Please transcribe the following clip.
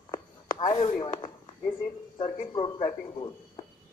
Hi everyone, this is circuit prototyping board.